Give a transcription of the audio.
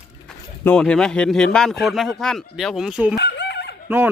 โน่นเห็นไหมเห็นบ้านคนไหมทุกท่าน เดี๋ยวผมซูม โน่น